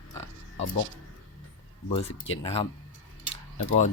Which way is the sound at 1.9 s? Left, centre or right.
Centre.